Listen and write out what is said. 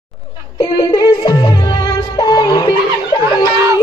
In this silence, baby.